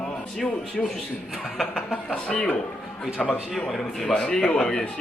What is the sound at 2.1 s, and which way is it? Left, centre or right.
A man's voice, left.